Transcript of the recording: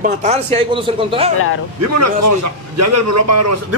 Matarse ahí cuando se encontraban. Claro. Dime una cosa, ya no apagaron eso.